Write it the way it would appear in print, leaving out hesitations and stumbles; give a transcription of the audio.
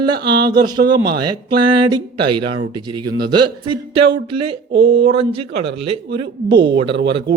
നല്ല ആകർഷകമായ ക്ലാഡിംഗ് ടൈലാണ് ഒട്ടിച്ചിരിക്കുന്നത്. സിറ്റ് ഔട്ടിലെ ഓറഞ്ച് കളറിലെ ഒരു ബോർഡർ വർക്ക്.